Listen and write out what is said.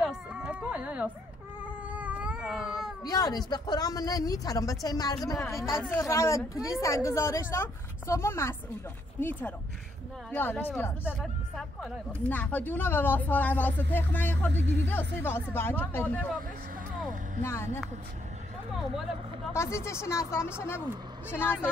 بیارش به قرآن من نیترم بچه مردم حقیقت رو پلیس گزارش دام صبح مسئولم نیترم. بیارش بیارش. نه خب دونا به واسطه خب من یه خورده گیریده و سه واسه با اینکه قریبه. نه نه خود. پس این چه شناسنامه نبود. شناسنامه.